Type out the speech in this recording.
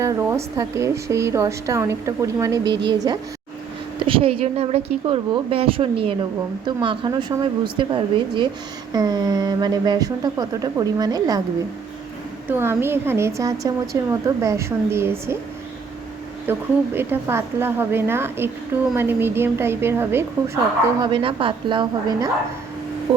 রস থাকে সেই রসটা অনেকটা পরিমাণে বেরিয়ে যায়। তো সেই জন্য আমরা কি করব, বেসন নিয়ে নেব। তো মাখানোর সময় বুঝতে পারবে যে মানে বেসনটা কতটা পরিমাণে লাগবে। তো আমি এখানে 4 চামচের মতো বেসন দিয়েছি। তো খুব এটা পাতলা হবে না, একটু মানে মিডিয়াম টাইপের হবে, খুব শক্তও হবে না, পাতলাও হবে না।